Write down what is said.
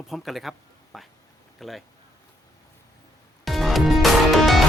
พร้อมๆกันเลยครับ ไป กันเลย